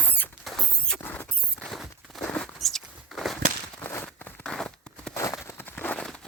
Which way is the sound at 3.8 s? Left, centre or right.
Left.